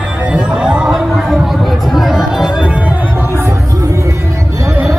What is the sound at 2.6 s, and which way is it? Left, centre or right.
Music, centre.